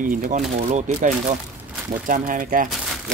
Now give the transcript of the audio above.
Nghìn cho con hồ lô tưới cây này thôi, 120k.